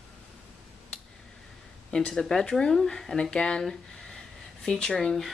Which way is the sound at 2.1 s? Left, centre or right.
Centre.